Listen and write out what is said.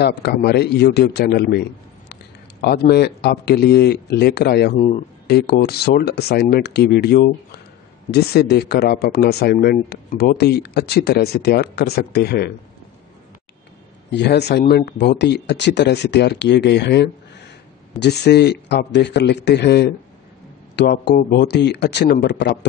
आपका हमारे YouTube channel में। आज मैं आपके लिए लेकर आया हूं एक और सोल्ड असाइनमेंट की वीडियो, जिससे देखकर आप अपना असाइनमेंट बहुत ही अच्छी तरह से तैयार कर सकते हैं। यह असाइनमेंट बहुत ही अच्छी तरह से तैयार किए गए हैं, जिससे आप देखकर लिखते हैं तो आपको बहुत ही अच्छे नंबर प्राप्त।